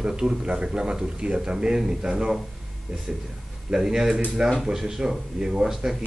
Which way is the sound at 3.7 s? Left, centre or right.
Centre.